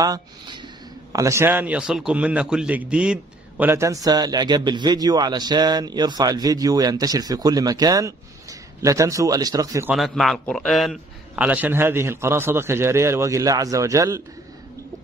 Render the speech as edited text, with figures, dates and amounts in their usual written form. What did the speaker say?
علشان يصلكم منا كل جديد، ولا تنسى الإعجاب بالفيديو علشان يرفع الفيديو وينتشر في كل مكان. لا تنسوا الاشتراك في قناة مع القرآن علشان هذه القناة صدقة جارية لوجه الله عز وجل.